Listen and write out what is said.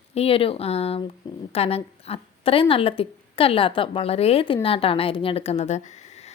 ഈ ഒരു കനം അത്രയും നല്ല തിക്കല്ലാത്ത വളരെ തിന്നായിട്ടാണ് അരിഞ്ഞെടുക്കുന്നത്.